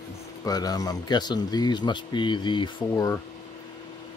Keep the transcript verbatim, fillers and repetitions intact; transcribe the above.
But um, I'm guessing these must be the four.